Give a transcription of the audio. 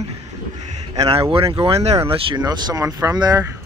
And I wouldn't go in there unless you know someone from there.